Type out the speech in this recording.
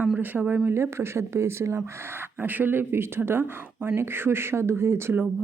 আমরা সবাই মিলে প্রসাদ পেয়েছিলাম। আসলে পিঠাটা অনেক সুস্বাদু হয়েছিল।